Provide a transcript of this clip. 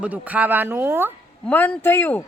બધું ખાવાનું મન થયું.